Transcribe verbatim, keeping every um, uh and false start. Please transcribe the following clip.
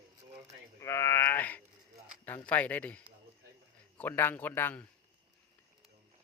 ว้าย ดังไฟได้ดิ คนดังคนดัง